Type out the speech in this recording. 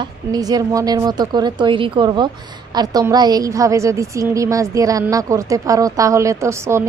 নিজের মনের মতো করে তৈরি করব। আর তোমরা এইভাবে যদি চিংড়ি মাছ দিয়ে রান্না করতে পারো তাহলে তো সোনে।